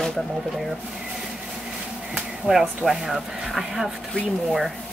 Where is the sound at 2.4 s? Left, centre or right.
Centre.